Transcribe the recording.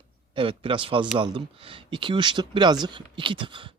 Evet, biraz fazla aldım. 2-3 tık, birazcık 2 tık.